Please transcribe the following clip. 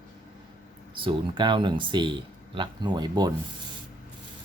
0914 หลักหน่วยบน